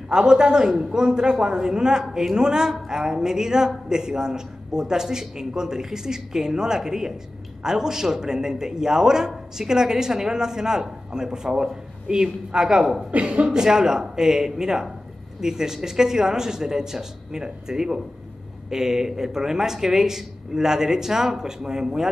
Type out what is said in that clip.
Ha votado en contra cuando en una medida de Ciudadanos. Votasteis en contra, dijisteis que no la queríais. Algo sorprendente. Y ahora sí que la queréis a nivel nacional. Hombre, por favor. Y acabo. Se habla, mira, dices, es que Ciudadanos es derechas. Mira, te digo, el problema es que veis la derecha pues muy, muy.